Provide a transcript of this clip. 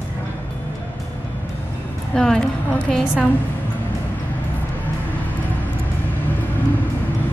Rồi, ok, xong.